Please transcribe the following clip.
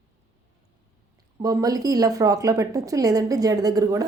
బొమ్మలకి ఇలా ఫ్రాక్లో పెట్టచ్చు, లేదంటే జడ దగ్గర కూడా.